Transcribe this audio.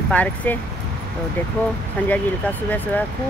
Park से। तो देखो संजय झील का सुबह सुबह खूब।